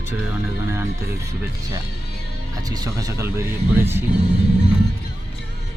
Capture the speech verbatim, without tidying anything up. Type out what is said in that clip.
বছরের অনেক অনেক আন্তরিক শুভেচ্ছা। আজকে সকাল সকাল বেরিয়ে পড়েছি।